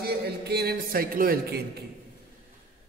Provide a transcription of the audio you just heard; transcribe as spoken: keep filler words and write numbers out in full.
Alkane and cyclo alkane की।